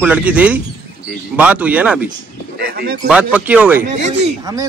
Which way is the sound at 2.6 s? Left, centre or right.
Right.